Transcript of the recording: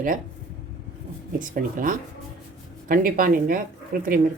இதில் மிக்ஸ் பண்ணிக்கலாம். கண்டிப்பாக நீங்கள் ஃபுல் க்ரீம்.